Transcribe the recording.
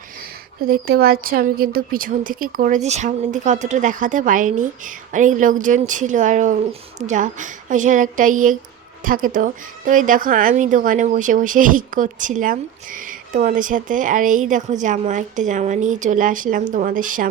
তো দেখতে পাচ্ছ আমি কিন্তু পিছন থেকে করেছি, সামনের দিকে অতটা দেখাতে পারিনি, অনেক লোকজন ছিল আর যা আসলে একটা ইয়ে থাকে। তো তো এই দেখো আমি দোকানে বসে বসে করছিলাম তোমাদের সাথে। আর এই দেখো জামা, একটা জামা নিয়ে চলে আসলাম তোমাদের সামনে।